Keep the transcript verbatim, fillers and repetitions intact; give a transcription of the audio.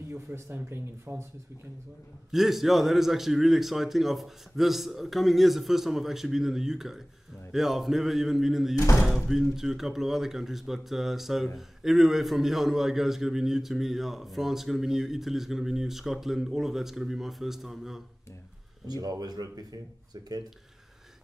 Your first time playing in France this weekend as well? Yes, yeah, that is actually really exciting. I've this coming year is the first time I've actually been in the U K. Right. Yeah, I've never even been in the U K. I've been to a couple of other countries, but uh, so Yeah. everywhere from here on where I go is gonna be new to me. Yeah, Yeah. France is gonna be new, Italy is gonna be new, Scotland, all of that's gonna be my first time. Yeah. Yeah. Was it always rugby for you as a kid?